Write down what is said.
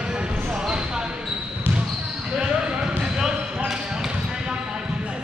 And those 2020 Trae Young, I.